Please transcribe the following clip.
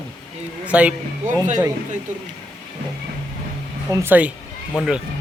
Sai, Om Sai, Om Sai Mandal.